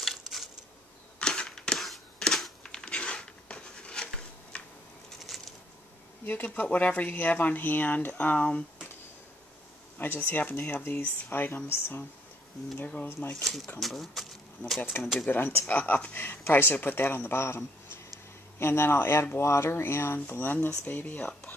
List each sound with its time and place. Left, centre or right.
0.0 s a sound: centre
1.2 s camera: centre
1.8 s a sound: centre
5.3 s a sound: centre
6.2 s speech: left
9.9 s speech: left
12.7 s speech: left
13.1 s a man's voice: left
13.7 s speech: centre
14.8 s a man's voice: left